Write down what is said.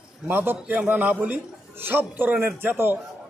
মাদককে আমরা না বলি, সব ধরনের যত।